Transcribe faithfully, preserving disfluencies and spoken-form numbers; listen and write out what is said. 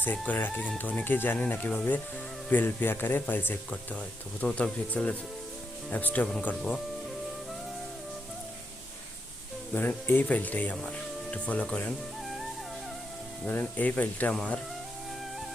Save করে রাখি, কিন্তু অনেকেই জানি না কীভাবে পিএলপি আকারে ফাইল সেভ করতে হয়। তো প্রথমত আমি পিক্সেল অ্যাপসটা ওপেন করব। ধরেন এই ফাইলটাই আমার, একটু ফলো করেন। ধরেন এই ফাইলটা আমার।